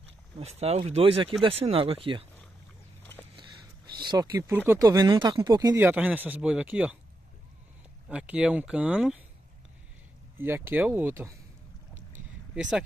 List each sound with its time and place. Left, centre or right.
0.4 s speech: right
4.0 s speech: centre
8.1 s speech: centre
10.3 s speech: centre
12.5 s speech: centre